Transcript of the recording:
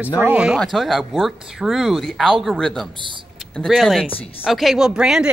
No, I tell you, I worked through the algorithms and the tendencies. Okay, well, Brandon.